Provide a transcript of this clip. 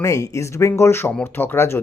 নেই ইস্টবেঙ্গল সমর্থকরা।